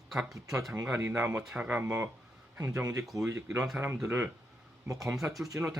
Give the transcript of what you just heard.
각 부처 장관이나 뭐 차관 뭐 행정직 고위직 이런 사람들을 뭐 검사 출신으로.